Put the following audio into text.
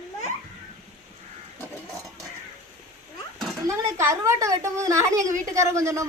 சொந்தங்களே, கருவாட்டை வெட்டும் போது நானும் எங்கள் வீட்டுக்காரர் கொஞ்சம்.